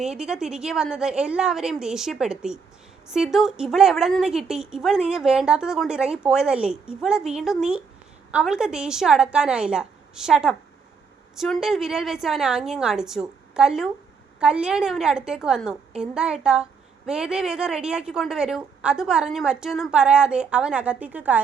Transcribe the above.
വേദിക തിരികെ വന്നത് എല്ലാവരെയും ദേഷ്യപ്പെടുത്തി. സിദ്ധു, ഇവളെ എവിടെ നിന്ന് കിട്ടി? ഇവൾ നിന്നെ വേണ്ടാത്തത് കൊണ്ട് ഇറങ്ങിപ്പോയതല്ലേ? ഇവളെ വീണ്ടും നീ? അവൾക്ക് ദേഷ്യം അടക്കാനായില്ല. Shut up. ചുണ്ടിൽ വിരൽ വെച്ച് അവൻ ആംഗ്യം കാണിച്ചു. കല്ലു. കല്യാണി അവന്റെ അടുത്തേക്ക് വന്നു. എന്താ ഏട്ടാ? വേദയെ വേഗം റെഡിയാക്കി കൊണ്ടുവരൂ. അത് പറഞ്ഞ് മറ്റൊന്നും പറയാതെ അവൻ അകത്തേക്ക്.